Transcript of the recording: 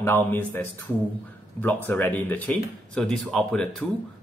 Now means there's two blocks already in the chain. So this will output a 2.